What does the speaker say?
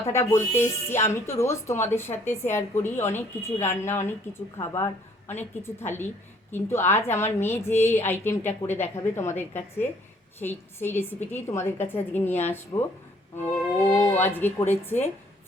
কথাটা বলতে এসেছি। আমি তো রোজ তোমাদের সাথে শেয়ার করি অনেক কিছু রান্না, অনেক কিছু খাবার, অনেক কিছু থালি, কিন্তু আজ আমার মেয়ে যে আইটেমটা করে দেখাবে তোমাদের কাছে, সেই রেসিপিটি তোমাদের কাছে আজকে নিয়ে আসবো। ও আজকে করেছে।